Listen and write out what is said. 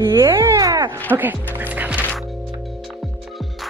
Yeah. Okay, let's go.